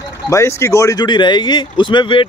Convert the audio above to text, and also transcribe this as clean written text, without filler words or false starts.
भाई इसकी गोड़ी जुड़ी रहेगी, उसमें वेट।